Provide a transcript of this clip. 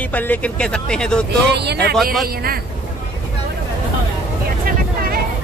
पर लेकिन कह सकते हैं दोस्तों बहुत बहुत। अच्छा लगता है।